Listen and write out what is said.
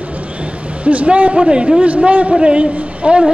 There's nobody, there is nobody on.